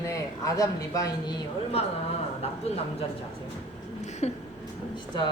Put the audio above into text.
아담 리바인이 얼마나 나쁜 남자인지 아세요? 진짜.